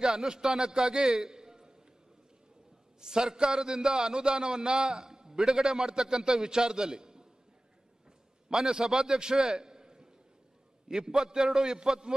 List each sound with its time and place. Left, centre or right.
0.0 s a man's voice: centre
3.0 s a man's voice: centre
8.5 s a man's voice: centre